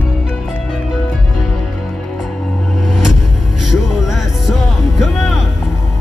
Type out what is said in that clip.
Sure, last song. Come on!